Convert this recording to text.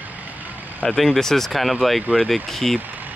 I think this is kind of like where they keep